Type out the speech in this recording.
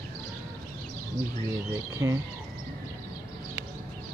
ये देखें।